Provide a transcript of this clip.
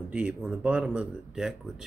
Deep. On the bottom of the deck, which